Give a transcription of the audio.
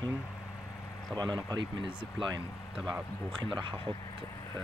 طبعا أنا قريب من ال zip line تبع بوخين، راح أحط.